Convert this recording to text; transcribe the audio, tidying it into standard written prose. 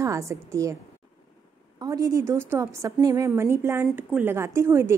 आ सकती है। और यदि दोस्तों आप सपने में मनी प्लांट को लगाते हुए